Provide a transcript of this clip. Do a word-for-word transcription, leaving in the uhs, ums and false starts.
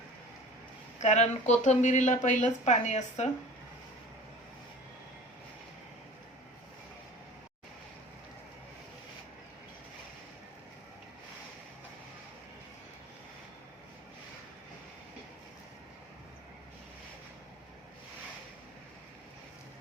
कारण कोथिंबिरीला पहिलंच पाणी असतं.